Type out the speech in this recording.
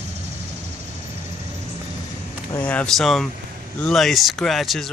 We have some light scratches.